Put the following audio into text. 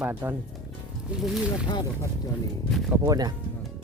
บาทตอนนี้ มันบ่มีราคาดอกครับตอนนี้ ข้าวโพดเนี่ย